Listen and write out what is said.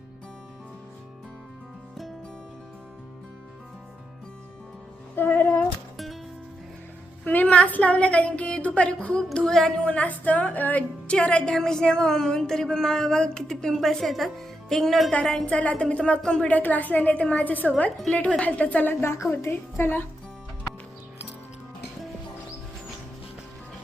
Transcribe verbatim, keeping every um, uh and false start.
तर अ, मी मास्क लावले कारण की दुपारी खूप धूळ आणि ऊन असतं, अ, चेहरा डॅमेज नाही व्हावा म्हणून. तरी पण मला बघा किती पिंपल्स येतात, ते इग्नोर करा. आणि चला, आता मी तुम्हाला कम्प्युटर क्लासला नेते माझ्यासोबत. लेट होत तर चला दाखवते, चला.